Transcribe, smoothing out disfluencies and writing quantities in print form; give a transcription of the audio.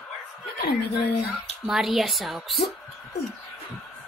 მაგრამ ეგრევე მარიას აქვს.